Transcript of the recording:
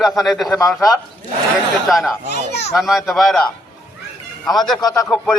নির্বাচন এই দেশের মানুষ আর দেখতে চায় না। সম্মানিত ভাইরা, আমাদের কথা খুব।